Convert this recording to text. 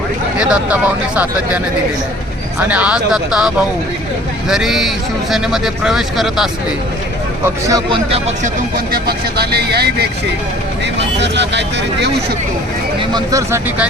हे दत्ताभाऊंनी सातत्याने दिलेलं आहे. आणि आज दत्ताभाऊ जरी शिवसेनेमध्ये प्रवेश करत असले, पक्ष कोणत्या पक्षातून कोणत्या पक्षात आले याहीपेक्षा मी मंचरला काहीतरी देऊ शकतो, मी मंचरसाठी काय.